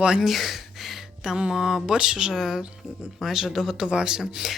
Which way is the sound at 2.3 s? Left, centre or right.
Centre.